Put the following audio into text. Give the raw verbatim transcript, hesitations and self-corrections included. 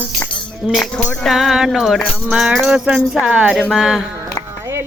ને ખોટાનો રમાડો સંસારમાં.